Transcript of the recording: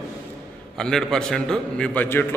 100% మీ బడ్జెట్లో.